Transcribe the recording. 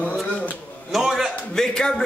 Några, vilka?